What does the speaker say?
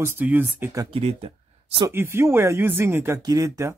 To use a calculator. So if you were using a calculator,